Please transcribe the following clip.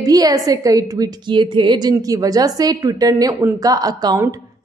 भी ऐसे कई ट्वीट किए थे जिनकी वजह से ट्विटर ने उनका अकाउंट।